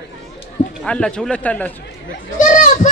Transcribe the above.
አላቸው፣ ሁለት አላቸው። ዘራፍ።